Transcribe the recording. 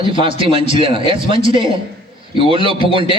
Fasting మంచిదేనా? Yes, మంచిదే. ఈ ఒళ్ళు ఒప్పుకుంటే.